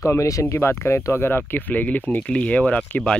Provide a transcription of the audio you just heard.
Combination की बात करें तो अगर आपकी फ्लैग लीफ निकली है और आपकी बाली।